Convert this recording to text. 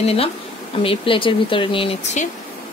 নিলাম। আমি এই প্লেটের ভিতরে নিয়ে নিচ্ছি।